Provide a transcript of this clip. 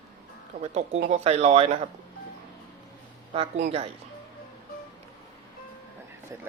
ก็ไปตกกุ้งพวกไซลอยนะครับ ลากกุ้งใหญ่ เสร็จ